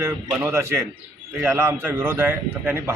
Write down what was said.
बनवत असेल तर याला आमचा विरोध आहे. तर त्यांनी.